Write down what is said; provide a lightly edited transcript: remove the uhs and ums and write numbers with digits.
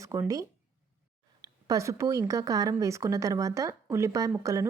వేసుకోండి. పసుపు ఇంకా కారం వేసుకున్న తర్వాత ఉల్లిపాయ ముక్కలను.